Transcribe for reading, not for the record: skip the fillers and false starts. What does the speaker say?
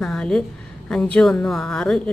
4, 5 1 6.